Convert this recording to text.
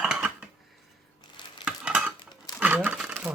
Bu da.